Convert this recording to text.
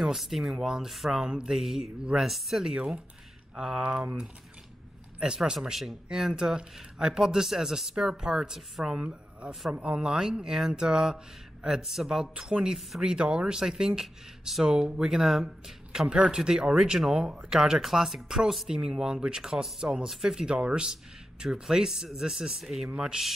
Steaming wand from the Rancilio espresso machine, and I bought this as a spare part from online, and it's about $23, I think. So we're gonna compare to the original Gaggia Classic Pro steaming wand, which costs almost $50 to replace. This is a much